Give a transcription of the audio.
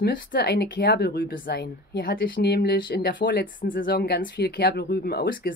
Müsste eine Kerbelrübe sein. Hier hatte ich nämlich in der vorletzten Saison ganz viel Kerbelrüben ausgesät.